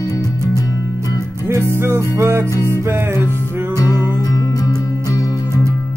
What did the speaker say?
You're so fucking special.